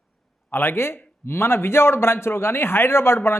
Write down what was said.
అలాగే మన విజయవాడ బ్రాంచ్లో కానీ హైదరాబాద్ బ్రాంచ్.